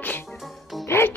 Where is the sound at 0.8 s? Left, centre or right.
Left.